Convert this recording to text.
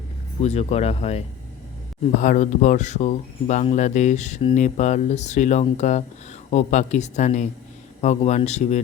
পুজো করা হয়। ভারতবর্ষ, বাংলাদেশ, নেপাল, শ্রীলঙ্কা ও পাকিস্তানে ভগবান শিবের।